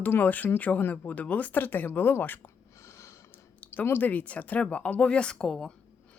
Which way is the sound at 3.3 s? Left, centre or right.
Left.